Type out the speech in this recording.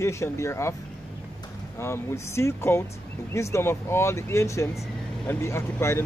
Thereof, will seek out the wisdom of all the ancients and be occupied in